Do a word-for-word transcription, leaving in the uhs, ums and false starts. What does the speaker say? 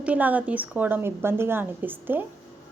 లాగా తీసుకోవడం ఇబ్బందిగా అనిపిస్తే.